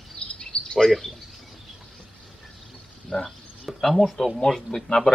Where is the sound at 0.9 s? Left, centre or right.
Centre.